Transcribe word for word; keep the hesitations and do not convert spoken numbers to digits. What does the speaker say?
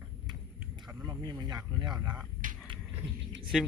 คันมันบ่มีมันอยากคือแนวละ ซิม